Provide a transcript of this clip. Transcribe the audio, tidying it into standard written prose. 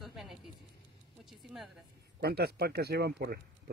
Beneficios. Muchísimas gracias. ¿Cuántas pacas llevan por?